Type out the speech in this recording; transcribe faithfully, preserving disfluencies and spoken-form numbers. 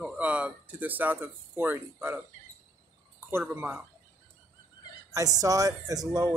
Uh, to the south of four eighty, about a quarter of a mile. I saw it as low.